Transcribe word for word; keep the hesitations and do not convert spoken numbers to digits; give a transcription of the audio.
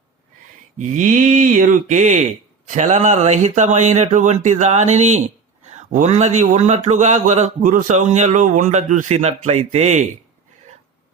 ఈ ఎరుకే చలనరహితమైనటువంటి దానిని ఉన్నది ఉన్నట్లుగా గుర గురు సంజ్ఞలో ఉండజూసినట్లయితే.